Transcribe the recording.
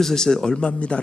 그래서 얼마입니다.